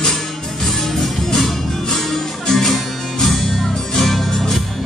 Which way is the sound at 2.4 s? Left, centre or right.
Centre.